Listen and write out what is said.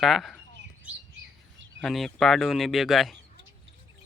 કા અને એક પાડો ને બે ગાય.